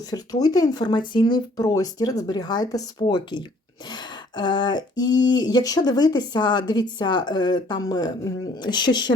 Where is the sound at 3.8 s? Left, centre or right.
Centre.